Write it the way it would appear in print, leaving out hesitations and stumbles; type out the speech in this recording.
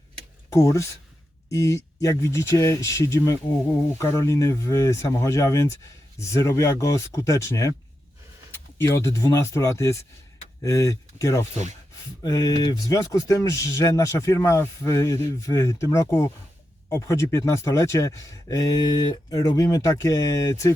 Kurs i jak widzicie, siedzimy u Karoliny w samochodzie, a więc zrobiła go skutecznie i od 12 lat jest kierowcą. W związku z tym, że nasza firma w tym roku obchodzi 15-lecie, robimy takie cykl.